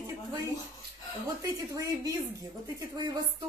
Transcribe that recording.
Вот эти твои визги, вот эти твои восторги.